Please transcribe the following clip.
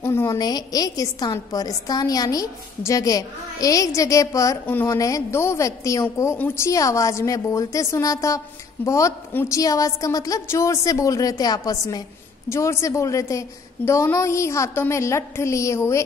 उन्होंने एक स्थान पर, स्थान यानी जगह, एक जगह पर उन्होंने दो व्यक्तियों को ऊंची आवाज में बोलते सुना था। बहुत ऊंची आवाज का मतलब जोर से बोल रहे थे, आपस में जोर से बोल रहे थे। दोनों ही हाथों में लठ लिए हुए।